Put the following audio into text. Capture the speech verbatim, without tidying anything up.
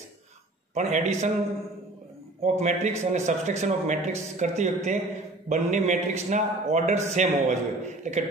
પણ addition of matrix અને subtraction of matrix કરતી વખતે બંને મેટ્રિક્સના ઓર્ડર સેમ હોવા જોઈએ, એટલે કે.